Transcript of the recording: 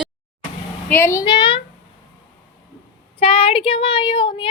എൽന ചാടിക്കാൻ വായോ നീ?